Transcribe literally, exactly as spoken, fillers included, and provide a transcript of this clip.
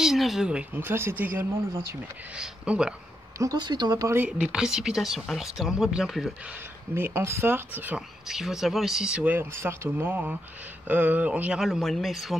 dix-neuf degrés. Donc ça, c'était également le vingt-huit mai. Donc voilà. Donc ensuite, on va parler des précipitations. Alors c'était un mois bien pluvieux. Mais en Sarthe, enfin, ce qu'il faut savoir ici, c'est ouais, en Sarthe au Mans, hein, euh, en général, le mois de mai est souvent